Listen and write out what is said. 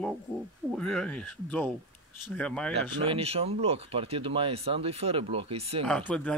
Blocul Unionist, două. Dar nu e niciun bloc. Partidul Maia Sandu e fără bloc, e singur. A, păi, dar.